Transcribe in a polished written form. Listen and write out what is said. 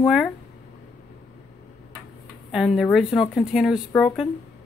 And the original container is broken.